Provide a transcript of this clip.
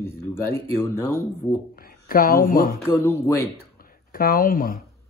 Lugar, eu não vou. Calma. Não vou porque eu não aguento. Calma.